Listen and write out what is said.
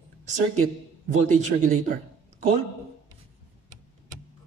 Circuit voltage regulator called.